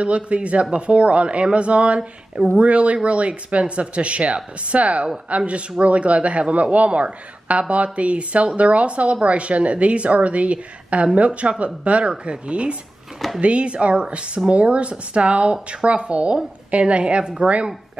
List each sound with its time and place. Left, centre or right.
0.0 s speech: right
17.4 s speech: right